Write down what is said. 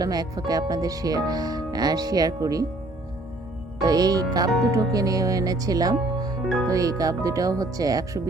এক ফাঁকে আপনাদের শেয়ার করি। তো এই কাপ দুটো কিনে এনেছিলাম। তো এই কাপ দুটাও হচ্ছে 120।